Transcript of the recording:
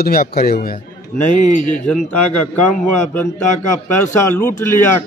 में आप खड़े हुए हैं। नहीं, ये जनता का काम हुआ, जनता का पैसा लूट लिया।